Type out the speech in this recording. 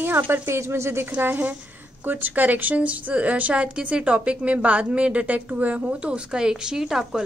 यहाँ पर पेज मुझे दिख रहा है, कुछ करेक्शंस शायद किसी टॉपिक में बाद में डिटेक्ट हुए हो तो उसका एक शीट आपको।